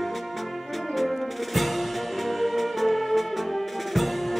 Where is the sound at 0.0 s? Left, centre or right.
Centre.